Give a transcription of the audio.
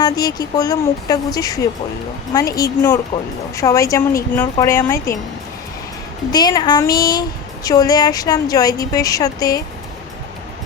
দিয়ে কী করলো, মুখটা গুজে শুয়ে পড়লো, মানে ইগনোর করলো। সবাই যেমন ইগনোর করে আমায় তেমনি। দেন আমি চলে আসলাম জয়দীপের সাথে।